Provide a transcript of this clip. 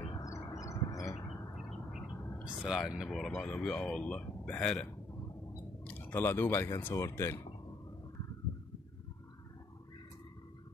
ها الصلاة على النبي ورا بعض بيقع والله بحارة. هنطلع ده وبعد كده نصور تاني.